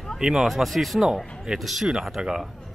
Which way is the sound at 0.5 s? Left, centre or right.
Centre.